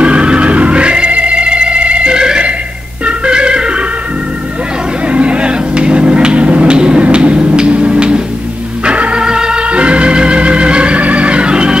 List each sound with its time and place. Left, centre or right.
0.0 s organ: right
5.1 s music: right
8.8 s organ: right